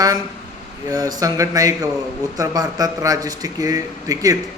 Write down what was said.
संघटना एक उत्तर भारतात राजेश टिकेत.